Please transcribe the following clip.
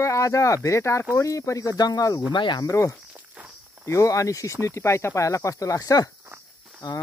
आज भेरेटारको वरिपरिको जङ्गल घुमाइ हाम्रो यो अनि सिस्नु टिपाई तपाईँहरूलाई कस्तो लाग्छ?